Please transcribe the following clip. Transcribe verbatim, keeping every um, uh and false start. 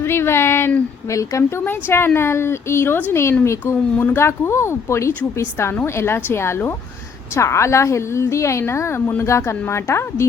Everyone, welcome to my channel. ఈరోజు నేను మీకు మునగాకు పొడి చూపిస్తాను ఎలా చేయాలో. చాలా హెల్దీ అయిన మునగాకు అనమాట.